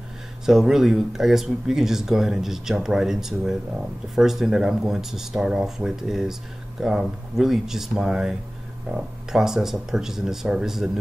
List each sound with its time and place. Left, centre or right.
0.5 s speech: centre